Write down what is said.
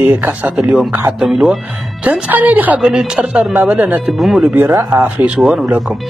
ካሳ ተልዎም ክሓቶም ኢልዎ። ተምጻለይ ዲኻ ገለ ጸርጸር እናበለ ነቲ ብምሉእ ቢራ ኣፍሪስዎ ንብለኩም።